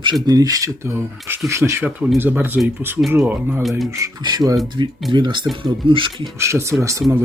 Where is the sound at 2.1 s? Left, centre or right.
Right.